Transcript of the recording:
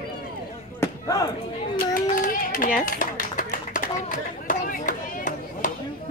Mommy. Yes?